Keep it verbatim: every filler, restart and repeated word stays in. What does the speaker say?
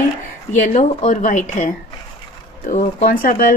Yellow और white है, तो कौन सा बल्ब।